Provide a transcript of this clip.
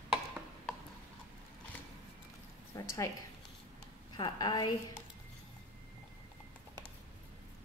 So I take part A.